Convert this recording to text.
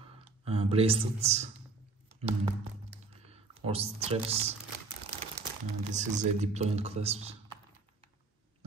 Bracelets or straps. This is a deployant clasp.